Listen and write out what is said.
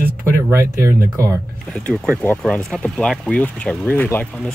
Just put it right there in the car. Let's do a quick walk around. It's got the black wheels, which I really like on this.